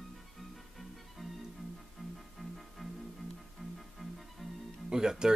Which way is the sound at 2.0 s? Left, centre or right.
Centre.